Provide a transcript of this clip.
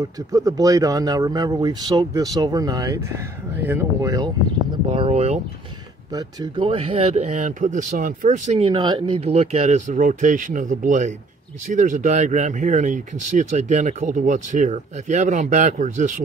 To put the blade on, now remember we've soaked this overnight in oil, in the bar oil. But to go ahead and put this on, first thing you need to look at is the rotation of the blade. You can see there's a diagram here, and you can see it's identical to what's here. If you have it on backwards, this will